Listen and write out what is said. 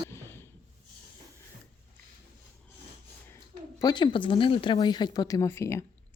Потім подзвонили, треба їхати по Тимофія.